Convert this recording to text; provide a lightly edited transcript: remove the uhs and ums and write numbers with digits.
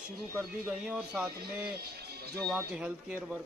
शुरू कर दी गई हैं और साथ में जो वहाँ के हेल्थ केयर।